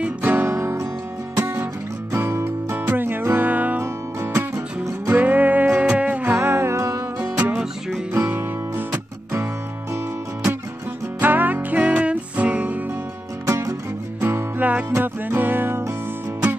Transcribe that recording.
Down, bring it round to way high up your street. I can see like nothing else.